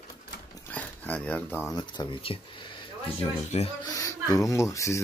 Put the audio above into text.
Her yer dağınık tabii ki. Gidiyoruz diye. Durum bu. Siz